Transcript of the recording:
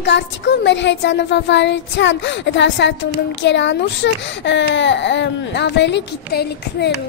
Կարծիքով մեր հեծանվավարության դասատուն ընկեր Անուշը ավելի գիտելիքներ։